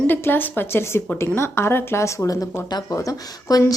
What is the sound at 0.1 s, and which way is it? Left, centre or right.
A woman's voice, left.